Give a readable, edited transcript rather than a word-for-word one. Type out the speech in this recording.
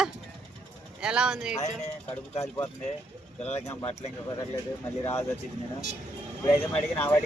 ఎలా ఉంది నీకు? కడుపు కాలిపోతుంది. పిల్లలకి ఏం బట్టలు ఇంకా కుదరలేదు, మళ్ళీ రావాల్సి వచ్చింది. నేను ఇప్పుడైతే మడికి నా వాటికి.